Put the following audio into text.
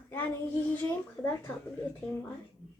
Yani yiyeceğim kadar tatlı bir eteğim var.